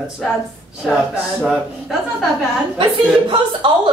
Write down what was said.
That's bad. Suck. That's not that bad. But see, he posts all